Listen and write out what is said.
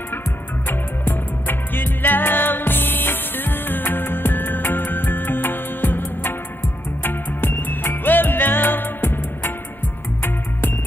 You love me too. Well, now.